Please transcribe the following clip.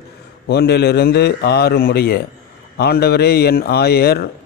1-6 முடிய. ஆண்டவரே என் ஆயர்.